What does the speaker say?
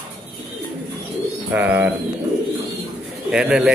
আর NL।